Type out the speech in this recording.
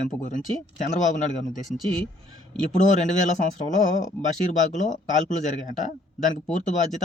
పెంపు గురించి చంద్రబాబు నాయుడు గారిని ఉద్దేశించి ఇప్పుడు 2000 సంవత్సరంలో బషీర్బాగ్లో కాల్పులు జరిగాయట. దానికి పూర్తి బాధ్యత